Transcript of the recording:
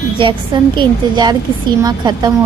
Jackson के इंतजार की सीमा खत्म।